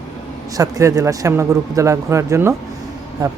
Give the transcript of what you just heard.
সাতক্ষীরা জেলার শ্যামনগর উপজেলা ঘোরার জন্য।